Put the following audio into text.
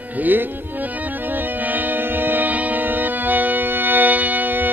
ठीक।